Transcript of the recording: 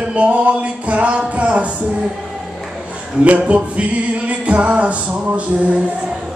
Mò li ka kase, nenpòt vi li ka chanje.